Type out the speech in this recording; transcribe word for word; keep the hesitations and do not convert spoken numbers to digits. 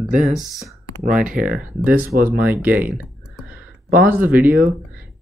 This right here, this was my gain. Pause the video.